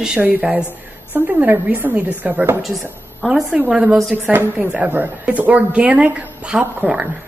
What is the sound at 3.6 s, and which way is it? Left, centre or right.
A woman's voice, centre.